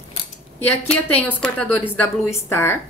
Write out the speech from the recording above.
E aqui eu tenho os cortadores da Blue Star.